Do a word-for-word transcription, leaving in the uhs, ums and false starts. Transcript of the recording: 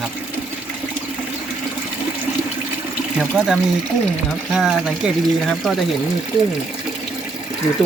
ครับ เดี๋ยวก็จะมีกุ้งนะครับ ถ้าสังเกตดีๆนะครับ ก็จะเห็นมีกุ้ง อยู่ตัว